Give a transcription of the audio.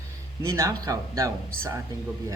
Ninakaw daw sa ating gobyerno.